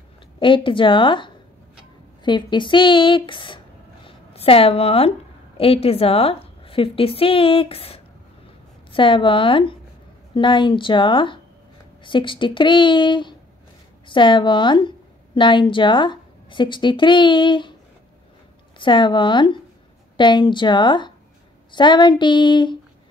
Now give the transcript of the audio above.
8 ja 56, 7 8 ja 56, 7 9 ja 63, 7 9 ja 63, 7 10 ja 70.